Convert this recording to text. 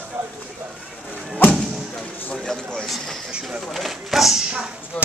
One of the other guys. I should have.